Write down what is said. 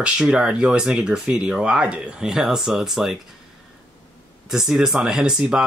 Street art, you always think of graffiti, or I do, you know? So it's like, to see this on a Hennessy bottle.